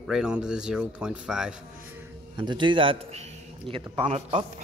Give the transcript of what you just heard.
right onto the 0.5. And to do that, you get the bonnet up.